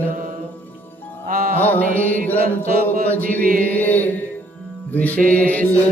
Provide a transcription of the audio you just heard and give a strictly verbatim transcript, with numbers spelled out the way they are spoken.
आणि ग्रंथोपजीविये विशेष.